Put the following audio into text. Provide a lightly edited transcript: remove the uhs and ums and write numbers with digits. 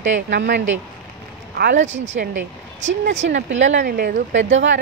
నమ్మండి, ఆలోచించండి. చిన్న చిన్న పిల్లలని లేదు, పెద్దవారు.